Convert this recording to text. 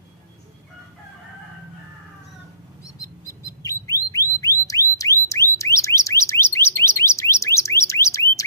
(no speech)